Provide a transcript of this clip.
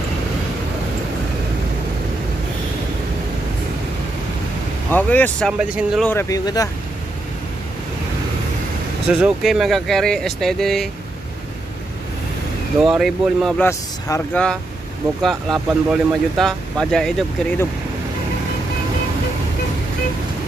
Oke guys, sampai di sini dulu review kita Suzuki Mega Carry STD 2015, harga buka 85 juta, pajak hidup, kiri hidup.